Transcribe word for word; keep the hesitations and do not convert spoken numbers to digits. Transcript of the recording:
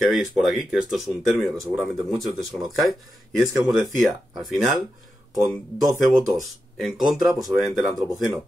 Que veis por aquí, que esto es un término que seguramente muchos desconozcáis, y es que, como os decía, al final, con doce votos en contra, pues obviamente el antropoceno.